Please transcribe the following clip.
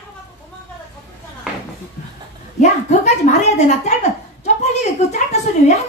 야, 그거까지 말해야 되나? 짧은 쪽팔리게 그 짧다 소리 왜 하냐?